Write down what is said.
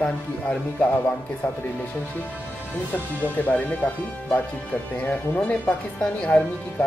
की आर्मी का आवाम के साथ रिलेशनशिप, इन सब चीज़ों के बारे में काफ़ी बातचीत करते हैं। उन्होंने पाकिस्तानी आर्मी की।